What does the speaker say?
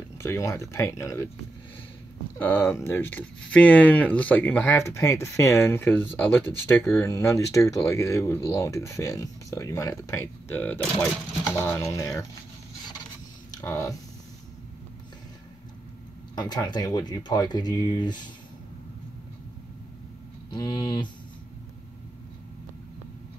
So you won't have to paint none of it. There's the fin. It looks like you might have to paint the fin because I looked at the sticker and none of these stickers look like it would belong to the fin. So you might have to paint the white line on there. I'm trying to think of what you probably could use.